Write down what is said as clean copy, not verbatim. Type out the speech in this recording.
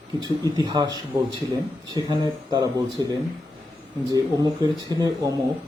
কিছু ইতিহাস বলছিলেন। সেখানে তারা বলছিলেন যে অমুকের ছেলে অমুক।